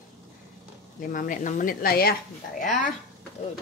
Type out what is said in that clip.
5 menit, 6 menit lah ya. Bentar ya. Tuh.